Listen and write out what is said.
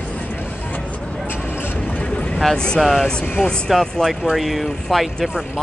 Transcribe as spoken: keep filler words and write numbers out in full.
Has uh, some cool stuff like where you fight different monsters.